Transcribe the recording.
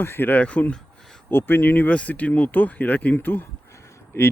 এরা এখন ওপেন ইউনিভার্সিটির মতো, এরা কিন্তু এই।